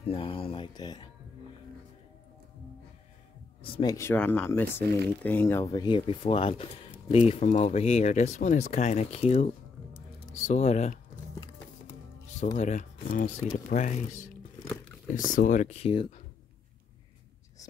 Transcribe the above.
No, I don't like that. Just make sure I'm not missing anything over here before I leave from over here. This one is kind of cute. Sorta. Sorta. I don't see the price. It's sorta cute. Just